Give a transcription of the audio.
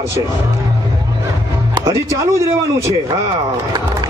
છે, હજી ચાલુ જ રહેવાનું છે. હા.